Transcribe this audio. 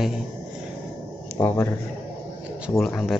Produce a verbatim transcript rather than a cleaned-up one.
power sepuluh ampere.